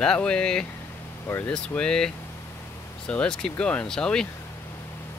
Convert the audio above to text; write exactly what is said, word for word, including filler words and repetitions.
That way or this way. So let's keep going, shall we?